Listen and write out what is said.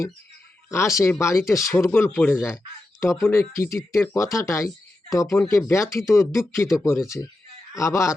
আসে বাড়িতে শোরগোল পড়ে যায়। তপনের কৃতিত্বের কথাটাই তপনকে ব্যথিত ও দুঃখিত করেছে। আবার।